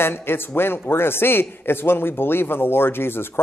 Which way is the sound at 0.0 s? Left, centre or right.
Left.